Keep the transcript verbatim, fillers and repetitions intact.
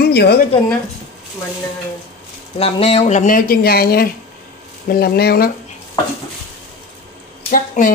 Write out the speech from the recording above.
Giữa cái chân đó mình làm neo, làm neo chân gà nha. Mình làm neo nó, cắt neo.